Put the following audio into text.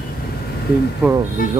Vinpearl Resort.